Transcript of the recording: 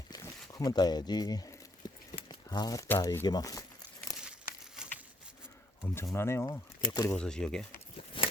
크면 따야지. 아따, 이게 막 엄청나네요. 깨꼬리 버섯이 여기.